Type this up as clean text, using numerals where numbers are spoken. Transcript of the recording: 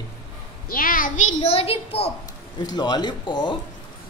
Yeah, we lollipop. It's lollipop.